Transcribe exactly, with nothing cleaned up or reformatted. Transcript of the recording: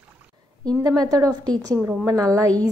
இந்த method of teaching ரொம்ப நல்லா ஈஸி.